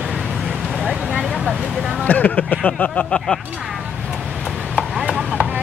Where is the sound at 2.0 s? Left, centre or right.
Left.